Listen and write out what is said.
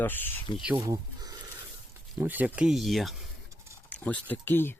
Аж нічого. Ось який є. Ось такий.